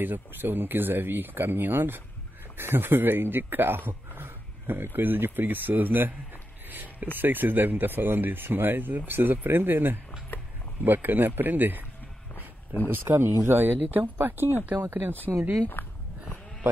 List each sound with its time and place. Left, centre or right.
0.0 s speech: right
6.7 s a sound: right
7.2 s speech: right
12.8 s speech: right
14.8 s speech: right
15.8 s a sound: left